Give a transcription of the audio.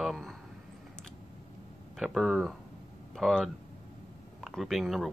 Pepperpod grouping number